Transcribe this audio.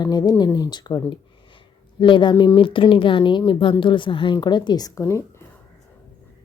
అనేది నిర్ణయించుకోండి. లేదా మీ మిత్రుని కానీ మీ బంధువుల సహాయం కూడా తీసుకొని.